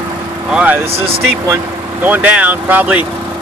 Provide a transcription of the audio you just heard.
All right, this is a steep one. Going down probably.